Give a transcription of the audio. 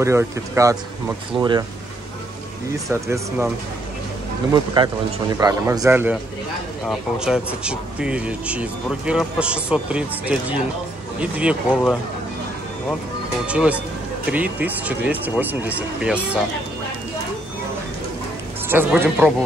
Орео, KitKat, Макфлури. И, соответственно, ну, мы пока этого ничего не брали. Мы взяли, получается, 4 чизбургера по 631 и 2 колы. Вот, получилось 3280 песо. Сейчас будем пробовать.